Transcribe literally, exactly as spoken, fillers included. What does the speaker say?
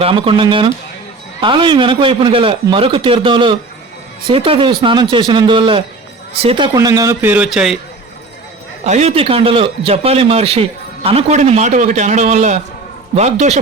రామకుండంగాను, ఆలయం వెనక వైపున గల మరొక తీర్థంలో సీతాదేవి స్నానం చేసినందువల్ల సీతాకుండంగాను పేరు వచ్చాయి. అయోధ్యకాండలో జపాలి మహర్షి అనకూడని మాట ఒకటి అనడం వల్ల వాగ్దోష.